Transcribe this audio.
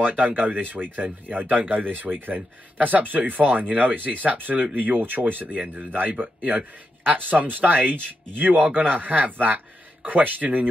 Right, don't go this week then. You know, don't go this week then. That's absolutely fine. You know, it's absolutely your choice at the end of the day. But, you know, at some stage, you are going to have that question in